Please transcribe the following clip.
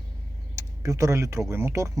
1,5-літровий мотор.